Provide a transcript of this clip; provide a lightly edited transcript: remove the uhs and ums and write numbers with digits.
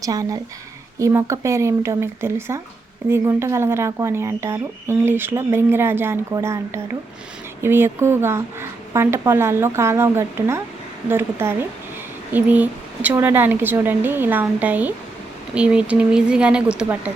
Channel. ఈ మొక్క పేరు ఏమిటో మీకు తెలుసా? ఇది గుంటగలగరాకు అని అంటారు. ఇంగ్లీష్లో భృంగరాజ అని కూడా అంటారు. ఇవి ఎక్కువగా పంట పొలాల్లో కాలువ గట్టున దొరుకుతాయి. ఇవి చూడడానికి చూడండి ఇలా ఉంటాయి. వీటిని ఈజీగానే గుర్తుపట్టచ్చు.